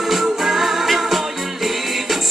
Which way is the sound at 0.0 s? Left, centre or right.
Centre.